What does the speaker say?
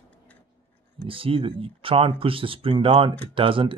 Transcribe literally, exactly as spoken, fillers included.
You see that you try and push the spring down, it doesn't.